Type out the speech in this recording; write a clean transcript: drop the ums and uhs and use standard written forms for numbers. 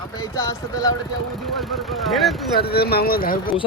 प्यायचं असतं तर लावडं त्या दिवसभर. हे ना तू आता ते मामा 10 रुपये.